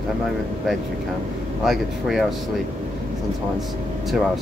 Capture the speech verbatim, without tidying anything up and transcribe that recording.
A moment in bed if you can. I get three hours sleep, sometimes two hours.